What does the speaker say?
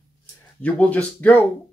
You will just go.